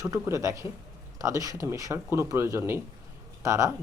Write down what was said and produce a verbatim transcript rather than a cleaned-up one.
ছোট করে দেখে, তাদের সাথে মেশার কোনো প্রয়োজন নেই। তারা।